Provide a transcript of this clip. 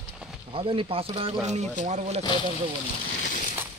হবে নি 500 টাকা করে নি, তোমার বলে 550 বললাম।